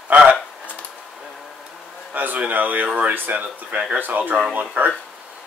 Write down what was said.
Alright. As we know, we have already sent up the Vanguard, so I'll draw one card.